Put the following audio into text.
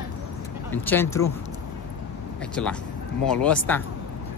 În centru, aici la mall-ul ăsta.